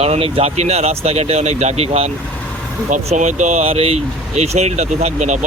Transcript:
কারণ অনেক ঝাঁকি না, রাস্তাঘাটে অনেক ঝাঁকি খান সব সময়, তো আর এই শরীরটা তো থাকবে না।